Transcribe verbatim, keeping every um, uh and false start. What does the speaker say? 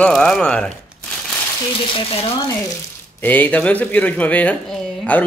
Olá, Mara. Cheio de pepperoni. Eita, mesmo que você pediu a última vez, né? É. Abre.